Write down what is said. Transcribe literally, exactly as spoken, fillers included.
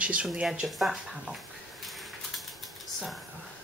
Inches from the edge of that panel. So.